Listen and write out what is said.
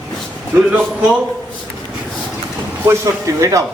2,65,000 এটাও।